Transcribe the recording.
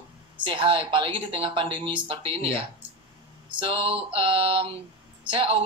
Say hi, apalagi di tengah pandemi seperti ini ya. So, saya.